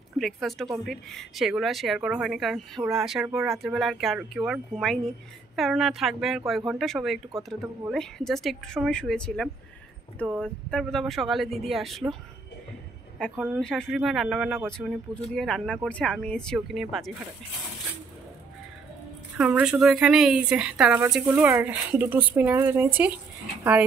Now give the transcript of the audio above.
ব্রেকফাস্টও complete, সেগুলো আর share করা হয়নি, কারণ ওরা আসার পর রাত্রেবেলা আর কেউ আর ঘুমায়নি, কারণ আর থাকবে আর কয়েক ঘন্টা, সবাই একটু কথা টথা বলে জাস্ট একটু সময় শুয়েছিলাম। তো তারপর তো আবার সকালে দিদি আসলো। এখন শাশুড়ি মা রান্নাবান্না করছে, মানে পুজো দিয়ে রান্না করছে, আমি এসেছি ওকে নিয়ে বাজি ফাটাতে। আমরা শুধু এখানে এই যে তারাবাজিগুলো আর দুটো স্পিনার এনেছি, আর।